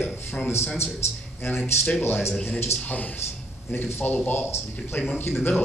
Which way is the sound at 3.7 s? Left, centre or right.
Left.